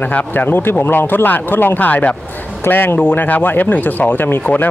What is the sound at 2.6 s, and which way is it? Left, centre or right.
Speech, left.